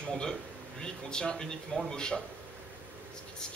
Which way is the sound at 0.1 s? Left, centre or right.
Centre.